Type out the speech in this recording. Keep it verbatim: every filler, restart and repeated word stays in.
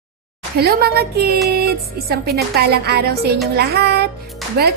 Hello mga kids! Isang pinagpalang araw sa inyong lahat! Welcome